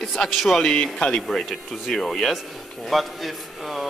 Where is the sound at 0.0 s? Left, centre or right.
Centre.